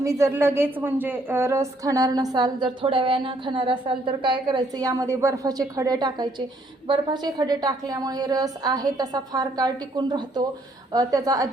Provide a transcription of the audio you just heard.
तुम्ही जर लगेच म्हणजे रस खाणार नसाल, जर थोड्या वेळानं खाणार असाल तर काय करायचं, यामध्ये बर्फाचे खडे टाकायचे. बर्फाचे खडे टाकल्यामुळे रस आहे तसा फार काळ टिकून राहतो, त्याचा.